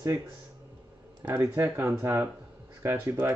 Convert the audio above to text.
6. Audi Tech on top. Scotchy Black.